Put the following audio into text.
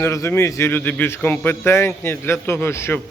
Не розуміють, є люди більш компетентні для того, щоб.